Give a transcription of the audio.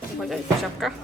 Uwaga i buziapka.